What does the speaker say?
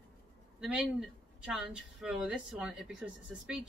The main challenge for this one is because it's a speed